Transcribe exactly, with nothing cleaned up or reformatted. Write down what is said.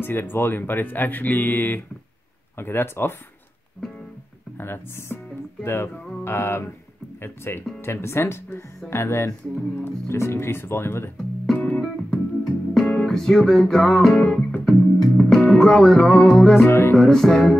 See that volume, but it's actually, okay, that's off, and that's the, um, let's say ten percent, and then just increase the volume with it. Cause you've been gone, I'm growing older, Sorry. but I still.